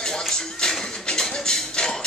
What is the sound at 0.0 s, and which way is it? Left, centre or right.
Music, centre.